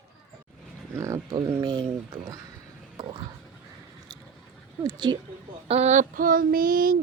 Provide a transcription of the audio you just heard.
Apple mango. Apple mango.